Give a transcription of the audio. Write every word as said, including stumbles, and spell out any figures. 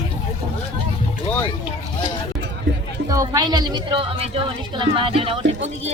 તો ફાઇનલી મિત્રો, અમે જો નિષ્કલંક મહાદેવના ઓટે પહોંચી ગયા.